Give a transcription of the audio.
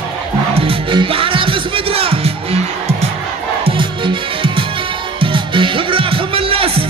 ባሕራ ምስ ምድራ ክብራ ክምለስ።